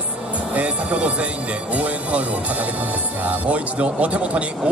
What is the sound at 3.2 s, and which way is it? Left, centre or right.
Speech, right.